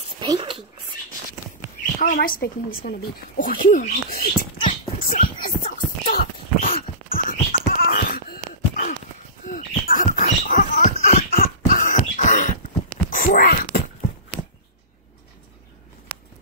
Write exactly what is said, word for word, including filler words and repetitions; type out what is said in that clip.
Spankings. How are my spankings gonna be? Oh, you don't know. Stop. Crap.